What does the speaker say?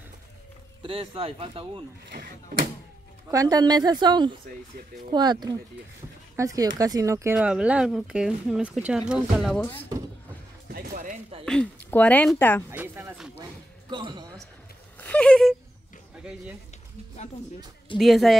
Tres hay, falta uno. ¿Cuántas mesas son? 6, 7, 8, 4. 9, 10. Es que yo casi no quiero hablar porque me escucha ronca la voz. Hay 40 ya. 40. Ahí están las 50. Conozco. Acá hay 10. ¿Cuántos? 10 allá.